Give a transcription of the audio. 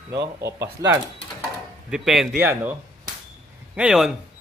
no? O paslant. Depende yan, no? Ngayon,